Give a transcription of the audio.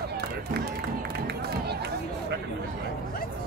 Second anyway.